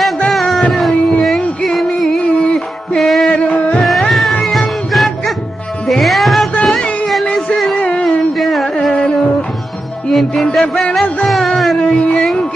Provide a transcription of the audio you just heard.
పెడతారు ఎంకిని పేరు ఎంకొక్క దేవత ఎలిసిరంటారు ఇంటింట పెడతారు.